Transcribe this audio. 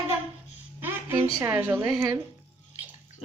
Hem şarj oluyor hem.